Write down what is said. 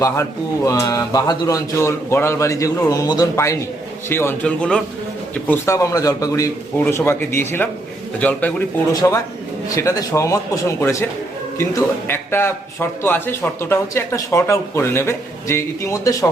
বাহাদুর অঞ্চল, গড়ালবাড়ি যেগুলোর অনুমোদন পায়নি সেই অঞ্চলগুলোর যে প্রস্তাব আমরা জলপাইগুড়ি পৌরসভাকে দিয়েছিলাম, জলপাইগুড়ি পৌরসভা সেটাতে সহমত পোষণ করেছে। কিন্তু একটা শর্ত আছে, শর্তটা হচ্ছে একটা শর্ট আউট করে নেবে যে ইতিমধ্যে।